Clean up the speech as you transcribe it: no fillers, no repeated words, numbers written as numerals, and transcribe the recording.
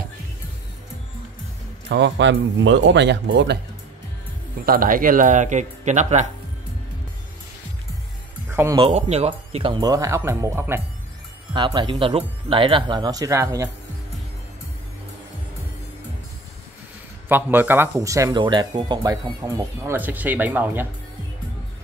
Đó, mở ốp này nha, mở ốp này. Chúng ta đẩy cái nắp ra. Không mở ốp nha các bác, chỉ cần mở hai ốc này, một ốc này, hai ốc này chúng ta rút đẩy ra là nó sẽ ra thôi nha. Vâng, mời các bác cùng xem độ đẹp của con 7001, nó là sexy 7 màu nha.